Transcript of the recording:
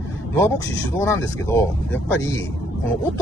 ノアボクシー手動なんですけど、やっぱり、この音